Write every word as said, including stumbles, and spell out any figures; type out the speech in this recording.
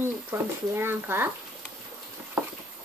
From Sri Lanka.